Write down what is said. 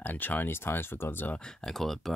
and Chinese times for Godzilla and call it.